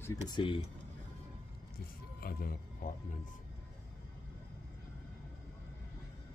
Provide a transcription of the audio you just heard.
You can see this other apartments.